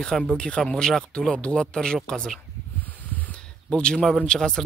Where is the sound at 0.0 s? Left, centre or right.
Centre.